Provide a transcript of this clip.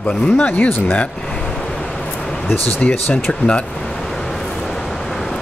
But I'm not using that. This is the eccentric nut.